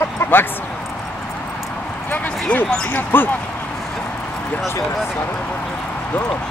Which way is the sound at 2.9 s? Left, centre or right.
Left.